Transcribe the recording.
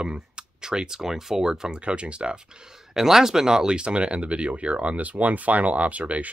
traits going forward from the coaching staff. And last but not least, I'm going to end the video here on this one final observation.